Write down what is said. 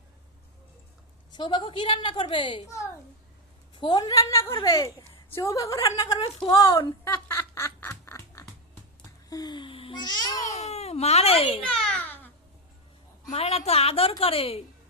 সৌভাগ্য কি রান্না করবে? ফোন রান্না করবে। সৌভাগ্য রান্না করবে ফোন। মারে মারে না তো আদর করে।